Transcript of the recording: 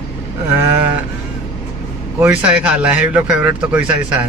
कोई सा ही खा ला है, लोग फेवरेट तो कोई सा ही सा है।